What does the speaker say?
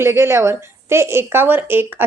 गेल्यावर ते एकावर एक.